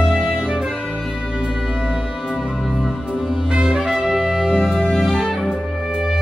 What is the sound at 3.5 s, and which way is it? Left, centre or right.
Music, right.